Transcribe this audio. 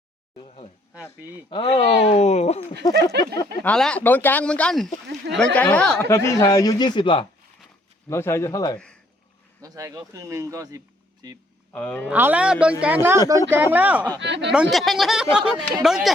เท่าไหร่ 5 ปี เอ้า เอาละโดนแกงเหมือนกัน โดนแกงแล้ว ถ้าพี่ชายอายุ20ล่ะ น้องชายจะเท่าไหร่ น้องชายก็ครึ่งหนึ่งก็10 เออ เอาแล้วโดนแกงแล้วโดนแกงแล้วโดนแกงแล้วโดนแก